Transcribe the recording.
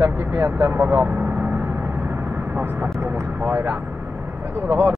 Kipihentem magam. Azt akkor most hajrá! 5 óra.